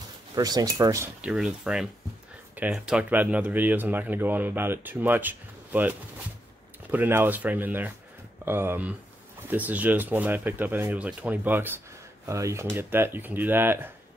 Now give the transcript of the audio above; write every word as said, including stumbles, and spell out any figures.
First things first, get rid of the frame. Okay, I've talked about it in other videos. I'm not gonna go on about it too much, but put an Alice frame in there. Um, this is just one that I picked up. I think it was like twenty bucks. Uh, you can get that. You can do that.